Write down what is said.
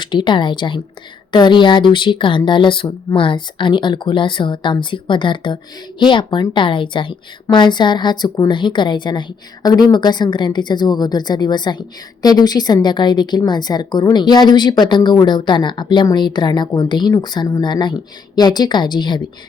गोष्टी टाळायच्या आहे. तर या दिवशी कांदा, लसूण, मांस आणि अल्कोहोलासह तामसिक पदार्थ हे आपण टाळायचं आहे. मांसाहार हा चुकूनही करायचा नाही. अगदी मकर संक्रांतीचा जो अगोदरचा दिवस आहे त्या दिवशी संध्याकाळी देखील मांसाहार करू नये. या दिवशी पतंग उडवताना आपल्यामुळे इतरांना कोणतेही नुकसान होणार नाही याची काळजी घ्यावी.